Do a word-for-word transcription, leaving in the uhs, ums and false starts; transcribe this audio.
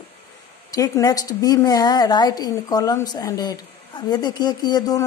ठीक, next B में है write in columns and add. अब ये देखिए कि ये दोनों।